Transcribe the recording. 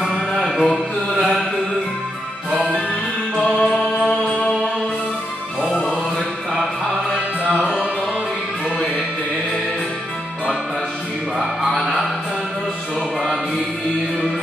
極楽とんぼ、惚れた晴れたを乗り越えて、私はあなたのそばにいる。